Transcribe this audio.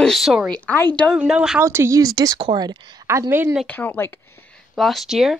Sorry, I don't know how to use Discord. I've made an account like last year.